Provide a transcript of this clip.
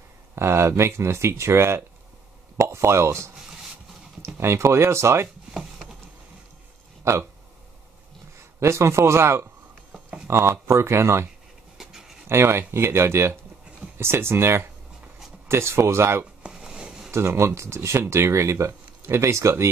Making the featurette bot files. And you pull the other side. Oh. This one falls out. Oh, I've broken it, haven't I? Anyway, you get the idea. It sits in there. Disc falls out. Doesn't want to, it shouldn't do really, but it basically got the